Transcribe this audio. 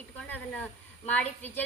ಇಟ್ಕೊಂಡು ಅದನ್ನು ಮಾಡಿ ಫ್ರಿಜ್ಜಲ್ಲಿ.